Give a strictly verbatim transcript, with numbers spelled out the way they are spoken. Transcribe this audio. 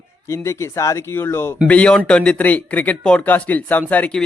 ഇന്ത്യക്ക് സാധിക്കുകയുള്ളൂ. Beyond twenty three cricket പോഡ്കാസ്റ്റിൽ സംസാരിക്കവേ.